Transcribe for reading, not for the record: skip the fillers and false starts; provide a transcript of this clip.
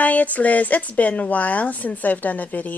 Hi, it's Liz. It's been a while since I've done a video.